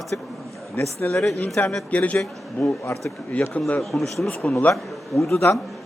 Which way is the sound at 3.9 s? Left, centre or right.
Centre.